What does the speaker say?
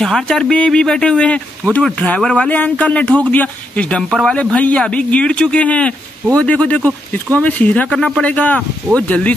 चार चार बेबी बैठे हुए हैं। वो देखो ड्राइवर वाले अंकल ने ठोक दिया, इस डंपर वाले भैया भी गिर चुके हैं। वो देखो देखो, इसको हमें सीधा करना पड़ेगा। वो जल्दी।